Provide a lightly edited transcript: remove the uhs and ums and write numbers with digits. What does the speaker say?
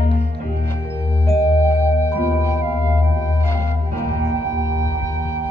(no speech)